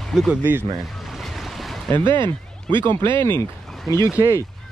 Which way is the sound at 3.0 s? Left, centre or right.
Left.